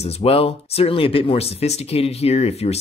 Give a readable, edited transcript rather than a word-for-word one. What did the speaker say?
As well. Certainly a bit more sophisticated here if you're